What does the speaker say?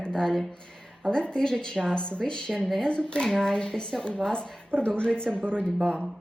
Далі. Але в той же час ви ще не зупиняєтеся, у вас продовжується боротьба.